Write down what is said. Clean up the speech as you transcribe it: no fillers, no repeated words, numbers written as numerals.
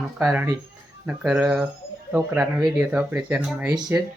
કારણ એ, નકર છોકરાનો વીડિયો તો આપણી ચેનલમાં હશે જ.